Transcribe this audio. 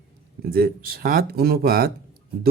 যে 7:2।